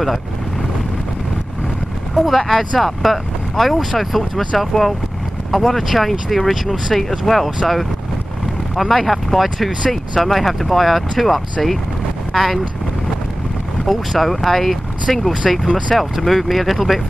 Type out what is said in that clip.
All that adds up, but I also thought to myself, well, I want to change the original seat as well, so I may have to buy two seats. I may have to buy a two-up seat and also a single seat for myself to move me a little bit.